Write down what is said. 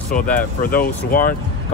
So that for those who aren't